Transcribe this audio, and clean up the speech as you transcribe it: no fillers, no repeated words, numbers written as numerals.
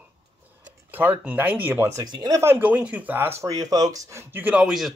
Card 90 of 160. And if I'm going too fast for you folks, you can always just